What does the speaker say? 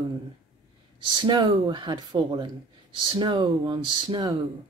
Snow had fallen, snow on snow.